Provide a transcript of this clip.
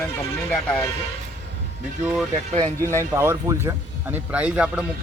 કંપનીના ટાયર છે. બીજું, tractor engine line powerful છે. આની પ્રાઇસ આપણે મૂકી.